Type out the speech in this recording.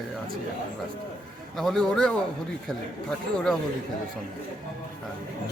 আছি এখন রাস্তা না হলে ওরাও হোলি খেলে, থাকলে ওরা হোলি খেলে সঙ্গে। হ্যাঁ।